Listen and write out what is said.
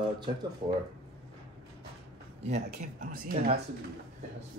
Check the floor. Yeah, I can't. I don't see it. It has to be. It has to be.